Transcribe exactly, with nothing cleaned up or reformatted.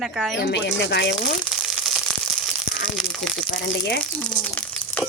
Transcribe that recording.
எண்ணெய் காயும். எண்ணெய் எண்ணெய் காயவும் ஆஞ்சி வச்சிருக்கு பிரண்டையை.